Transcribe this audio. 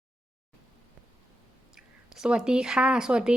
สวัสดีค่ะ สวัสดี